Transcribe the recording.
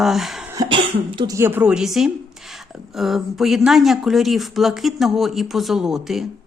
Тут є прорізі, поєднання кольорів блакитного і позолоти.